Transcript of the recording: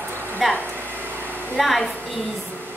That life is.